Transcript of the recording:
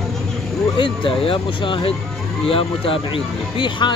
وانت يا مشاهد يا متابعيني في حال.